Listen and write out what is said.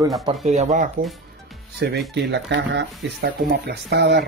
En la parte de abajo se ve que la caja está como aplastada,